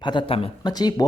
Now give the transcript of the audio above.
받았다면, 맞지? 뭐?